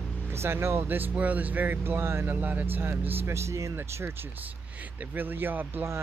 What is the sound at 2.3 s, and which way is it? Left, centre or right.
Speech, right.